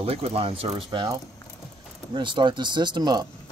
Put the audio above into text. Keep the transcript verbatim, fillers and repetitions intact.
Liquid line service valve. We're gonna start this system up.